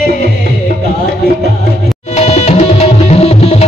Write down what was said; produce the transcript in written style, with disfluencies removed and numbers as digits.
Kali Kali.